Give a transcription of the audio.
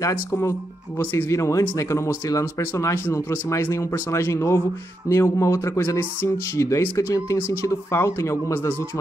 Como vocês viram antes, né, que eu não mostrei lá nos personagens, não trouxe mais nenhum personagem novo, nem alguma outra coisa nesse sentido. É isso que eu tenho sentido falta em algumas das últimas.